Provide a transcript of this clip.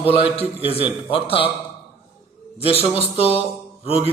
Thrombolytic agent, অর্থাৎ যে সমস্ত রোগী।